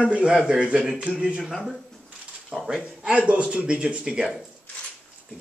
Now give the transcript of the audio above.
Number you have there, is it a two-digit number? All right, add those two digits together. To